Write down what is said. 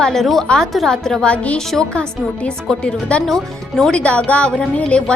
ರಾಜ್ಯಪಾಲರು ಆತುರಾತುರವಾಗಿ show cause notice ಕೊಟ್ಟಿರುವುದನ್ನು ನೋಡಿದಾಗ ಅವರ ಮೇಲೆ.